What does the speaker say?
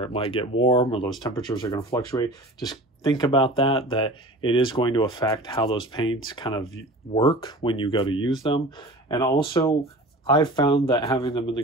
It might get warm or those temperatures are going to fluctuate. Just think about that, that it is going to affect how those paints kind of work when you go to use them. And also, I've found that having them in the